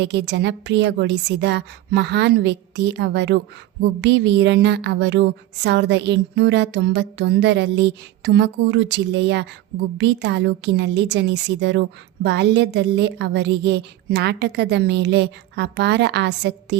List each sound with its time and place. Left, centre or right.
0.0 s a woman's voice: right